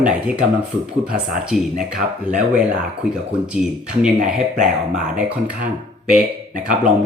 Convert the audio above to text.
ไหนที่กำลังฝึกพูดภาษาจีนนะครับ และเวลาคุยกับคนจีนทำยังไงให้แปลออกมาได้ค่อนข้างเป๊ะนะครับลอง